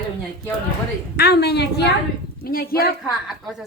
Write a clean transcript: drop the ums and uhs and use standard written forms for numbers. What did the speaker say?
ใหญ่เกี้ยวนี่บ่ได้ อ้าวแม่ยายเขียวแม่ยายเขียว บ่ได้ขาดว่าจะ